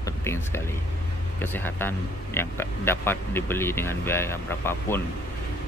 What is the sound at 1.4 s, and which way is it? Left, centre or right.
Speech, centre.